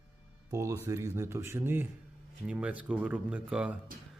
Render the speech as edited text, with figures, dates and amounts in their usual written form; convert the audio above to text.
Полоси різної товщини німецького виробника.